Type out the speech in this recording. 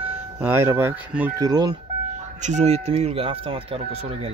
Airbag, multirol, 317 ming yurgan, avtomat коробка so'ragan.